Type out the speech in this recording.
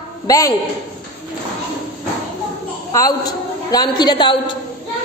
Bank. Out. Ramkirat out.